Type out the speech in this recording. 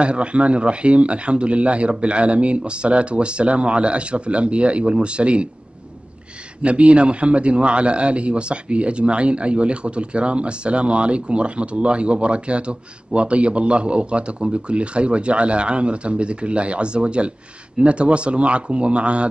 الرحمن الرحيم. الحمد لله رب العالمين، والصلاة والسلام على أشرف الأنبياء والمرسلين، نبينا محمد وعلى آله وصحبه أجمعين. أيها الإخوة الكرام، السلام عليكم ورحمة الله وبركاته، وطيب الله أوقاتكم بكل خير وجعلها عامرة بذكر الله عز وجل. نتواصل معكم ومع.